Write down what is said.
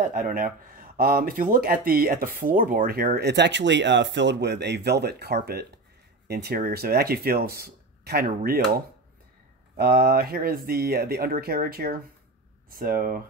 I don't know. If you look at the floorboard here, it's actually filled with a velvet carpet interior, so it actually feels kind of real. Here is the undercarriage here. So.